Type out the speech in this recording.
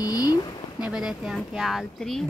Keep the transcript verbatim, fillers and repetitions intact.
Ne vedete anche altri.